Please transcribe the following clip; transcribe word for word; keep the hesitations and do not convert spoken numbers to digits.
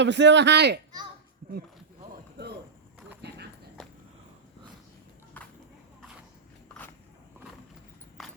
ไปซื้อมาให้